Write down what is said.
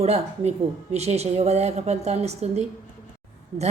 కూడా మీకు విశేష యోగదాయక ఫలితాలను ఇస్తుంది.